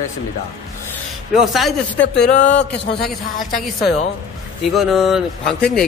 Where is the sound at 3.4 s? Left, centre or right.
Centre.